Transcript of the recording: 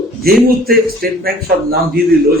যেই মুহূর্তে state bank সব নাম দিয়ে দিল।